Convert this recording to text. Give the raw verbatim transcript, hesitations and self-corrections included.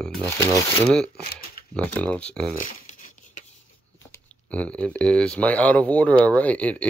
Nothing else in it. Nothing else in it. And it is my out of order. All right. It